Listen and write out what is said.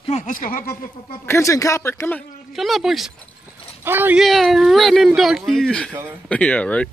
Come on, let's go. Up, up, up, up, up. Crimson Copper, come on. Come on, boys. Oh, yeah, running doggies. Yeah, right.